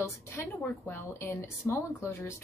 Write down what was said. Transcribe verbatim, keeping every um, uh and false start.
Tend to work well in small enclosures.